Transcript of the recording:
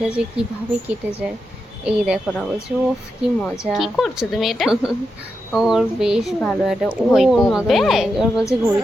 যে কিভাবে কেটে যায়। এই দেখো না, বলছে ওফ কি মজা। কি করছো তুমি এটা? ওর বেশ ভালো একটা ঘড়ি ওর মতন পরবে? ওর বলছে ঘড়ি।